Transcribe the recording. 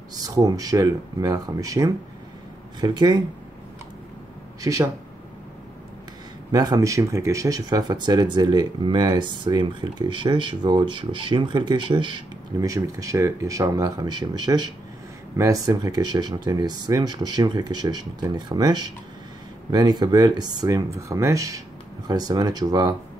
סכום של 150 חלקי 6. 150 חלקי 6, אפשר לפצל את זה ל-120 חלקי 6 ועוד 30 חלקי 6, למי שמתקשה ישר 156. 120 חלקי 6 נותן לי 20, 30 חלקי 6 נותן לי 5, ואני אקבל 25. נוכל לסמן את תשובה.